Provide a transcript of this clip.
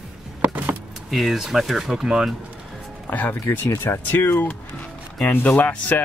Is my favorite Pokemon. I have a Giratina tattoo. And the last set.